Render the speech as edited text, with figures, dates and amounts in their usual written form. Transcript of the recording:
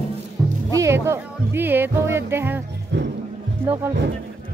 बिहेको उयो देखा लोकलको।